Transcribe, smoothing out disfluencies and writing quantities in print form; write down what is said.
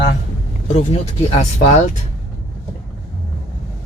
Równiutki asfalt.